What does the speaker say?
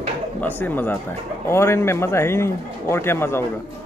बस ये मज़ा आता है, और इनमें मज़ा है ही नहीं, और क्या मज़ा होगा।